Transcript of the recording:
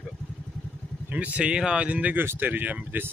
Şimdi seyir halinde göstereceğim bir de.